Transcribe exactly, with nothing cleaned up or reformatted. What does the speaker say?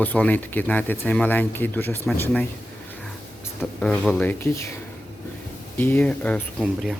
Посолений такий, знаєте, цей маленький, дуже смачний, великий. І е, скумбрія.